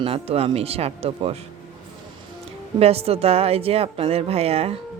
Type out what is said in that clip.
না তো আমি স্বার্থপর। ব্যস্ততা, এই যে আপনাদের ভাইয়া।